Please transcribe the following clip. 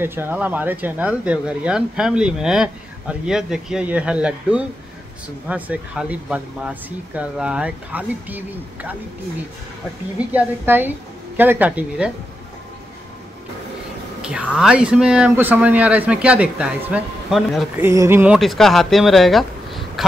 Channel हमारे channel देवघरियन family में। और ये देखिए, ये है लड्डू, सुबह से खाली बदमाशी कर रहा है, खाली टीवी खाली टीवी। और टीवी क्या देखता है, क्या देखता है टीवी रे? क्या इसमें हमको समझ नहीं आ रहा है, इसमें क्या देखता है इसमें? फोन रिमोट इसका हाथे में रहेगा।